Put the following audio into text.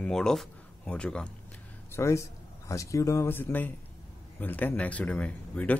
Mode of हो चुका। So guys आज की वीडियो में बस इतना ही, मिलते हैं नेक्स्ट वीडियो में। वीडियो।